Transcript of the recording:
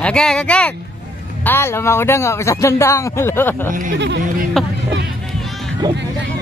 Oke. Ah, lo mah udah nggak bisa tendang lo.